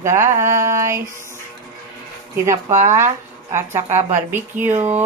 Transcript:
Guys, tinapa at saka barbecue.